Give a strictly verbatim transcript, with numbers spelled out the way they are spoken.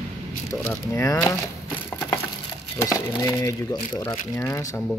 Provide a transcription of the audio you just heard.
Untuk raknya. Terus ini juga untuk raknya, sambung.